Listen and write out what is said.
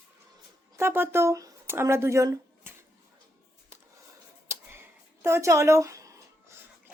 তারপর তো আমরা দুজন, তো চলো।